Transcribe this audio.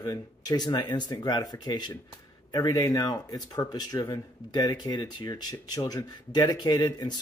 Chasing that instant gratification. Every day now, it's purpose-driven, dedicated to your children, dedicated in